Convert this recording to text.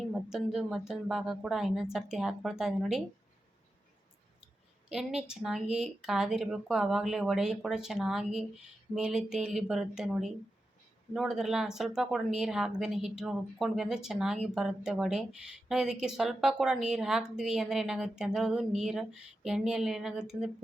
ಮತ್ತೊಂದು ಭಾಗ ಕೂಡ ಇನ್ನೊಂದು ಸರ್ತಿ ಹಾಕ್ಕೊಳ್ತಾ ಇದ್ದೀನಿ ನೋಡಿ. ಎಣ್ಣೆ ಚೆನ್ನಾಗಿ ಕಾದಿರಬೇಕು, ಆವಾಗಲೇ ವಡೆ ಕೂಡ ಚೆನ್ನಾಗಿ ಮೇಲೆ ತೇಲಿ ಬರುತ್ತೆ ನೋಡಿ. ನೋಡಿದ್ರಲ್ಲ, ಸ್ವಲ್ಪ ಕೂಡ ನೀರು ಹಾಕ್ದೇ ಹಿಟ್ಟನ್ನು ರುಬ್ಕೊಂಡ್ವಿ ಅಂದರೆ ಚೆನ್ನಾಗಿ ಬರುತ್ತೆ ವಡೆ. ನಾವು ಇದಕ್ಕೆ ಸ್ವಲ್ಪ ಕೂಡ ನೀರು ಹಾಕಿದ್ವಿ ಅಂದರೆ ಏನಾಗುತ್ತೆ ಅಂದರೆ ಅದು ನೀರು ಎಣ್ಣೆಯಲ್ಲಿ ಏನಾಗುತ್ತೆ ಅಂದರೆ.